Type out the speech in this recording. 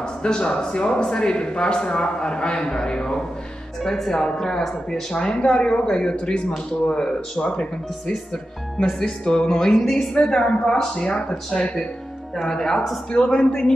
Dažādas jogas arī, bet pārsvarā ar Iyengar jogu. Speciāli krēsli tieši Iyengar jogai, jo tur izmanto šo aprīkojumu. Tas viss tur, mēs visu to no Indijas vedām paši, jā, tad šeit ir tādi acu spilventiņi.